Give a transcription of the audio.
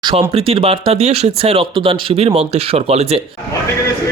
সম্প্রীতির বার্তা দিয়ে স্বেচ্ছায় রক্তদান শিবির মন্তেশ্বর কলেজে।